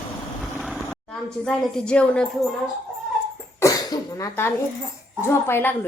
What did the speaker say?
आमची झाले ती जेवण फिवणं आणि आता आम्ही झोपायला लागलो.